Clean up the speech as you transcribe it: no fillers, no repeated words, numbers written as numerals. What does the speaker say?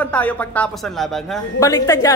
Tayo pagtapos ng laban, ha? Baligtad yan.